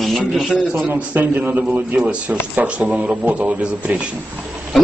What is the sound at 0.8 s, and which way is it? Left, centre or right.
A man's voice, right.